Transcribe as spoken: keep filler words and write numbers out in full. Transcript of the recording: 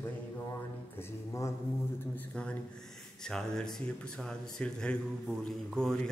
भई भवानी, कसी माधु मूरत मुस्कानी। सादर सिय प्रसाद सिर धरहु बोली गौरी।